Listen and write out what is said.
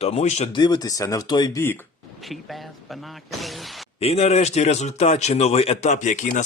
Тому що дивитеся не в той бік. Cheap ass binoculars. І нарешті результат чи новий етап, який нас.